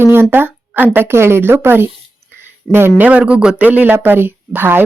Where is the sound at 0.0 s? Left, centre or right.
Right.